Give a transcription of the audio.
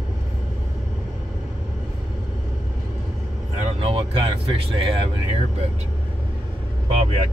I don't know what kind of fish they have in here, but probably a